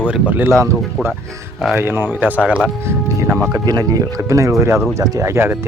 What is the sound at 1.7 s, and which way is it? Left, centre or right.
Speech, right.